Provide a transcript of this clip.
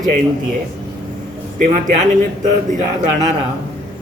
जयंती आहे, तेव्हा त्यानिमित्त दिला जाणारा.